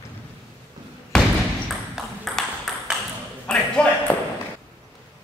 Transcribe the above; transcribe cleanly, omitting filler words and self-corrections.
好嘞，出来。